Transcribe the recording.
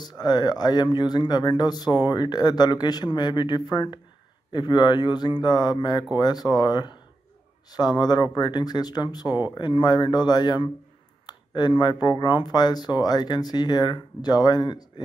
I am using the Windows, so the location may be different if you are using the Mac OS or some other operating system. So in my Windows, I am in my program file, so I can see here Java.